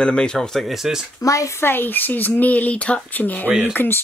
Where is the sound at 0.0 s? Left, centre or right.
Centre.